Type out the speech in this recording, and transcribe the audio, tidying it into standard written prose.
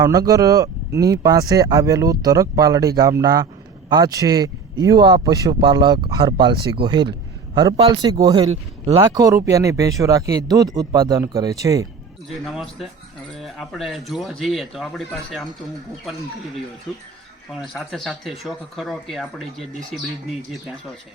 ભાવનગરની પાસે આવેલું તરકપાલડી ગામના આ છે યુવા પશુપાલક હરપાલસિંહ ગોહિલ. હરપાલસિંહ ગોહિલ લાખો રૂપિયાની ભેંસો રાખી દૂધ ઉત્પાદન કરે છે. જી નમસ્તે. હવે આપણે જોવા જઈએ તો આપણી પાસે આમ તો હું ગોપાલન કરી રહ્યો છું, પણ સાથે સાથે શોખ ખરો કે આપણે જે દેશી બ્રીડની જે ભેંસો છે.